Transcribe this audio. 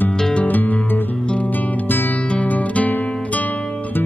(no speech)